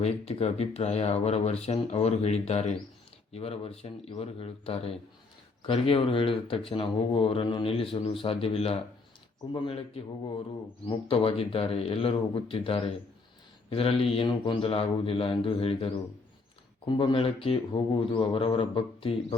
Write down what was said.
ವೈಯಕ್ತಿಕ ಅಭಿಪ್ರಾಯ, ಅವರ ವರ್ಷನ್ ಅವರು ಹೇಳಿದ್ದಾರೆ. ಇವರ ವರ್ಷನ್ ಇವರು ಹೇಳುತ್ತಾರೆ. ಖರ್ಗೆ ಅವರು ಹೇಳಿದ ತಕ್ಷಣ ಹೋಗುವವರನ್ನು ನಿಲ್ಲಿಸಲು ಸಾಧ್ಯವಿಲ್ಲ. ಕುಂಭಮೇಳಕ್ಕೆ ಹೋಗುವವರು ಮುಕ್ತವಾಗಿದ್ದಾರೆ. ಎಲ್ಲರೂ ಹೋಗುತ್ತಿದ್ದಾರೆ. ಇದರಲ್ಲಿ ಏನೂ ಗೊಂದಲ ಆಗುವುದಿಲ್ಲ ಎಂದು ಹೇಳಿದರು. ಕುಂಭಮೇಳಕ್ಕೆ ಹೋಗುವುದು ಅವರವರ ಭಕ್ತಿ.